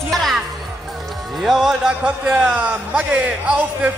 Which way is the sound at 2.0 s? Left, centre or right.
Centre.